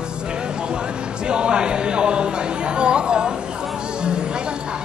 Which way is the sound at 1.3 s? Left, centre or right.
Right.